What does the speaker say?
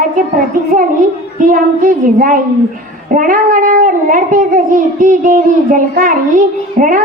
चे प्रतीक झाली ती आमची जिजाई. रणांगणावर लढते जशी ती देवी झलकारी. रणा.